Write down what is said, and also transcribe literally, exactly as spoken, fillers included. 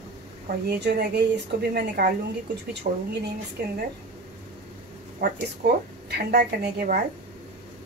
और ये जो रह गई इसको भी मैं निकाल लूँगी, कुछ भी छोड़ूंगी नहीं मैं इसके अंदर। और इसको ठंडा करने के बाद।